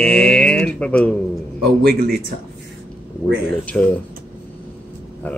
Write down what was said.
And ba-boom. A Wigglytuff. Wigglytuff. I don't